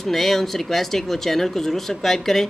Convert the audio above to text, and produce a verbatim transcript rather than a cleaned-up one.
नए हैं उनसे रिक्वेस्ट है कि वो चैनल को ज़रूर सब्सक्राइब करें।